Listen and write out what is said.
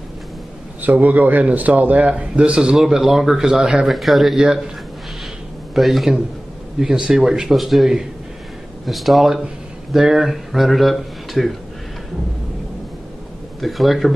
So we'll go ahead and install that. This is a little bit longer because I haven't cut it yet, but you can see what you're supposed to do. You install it there, run it up to the collector.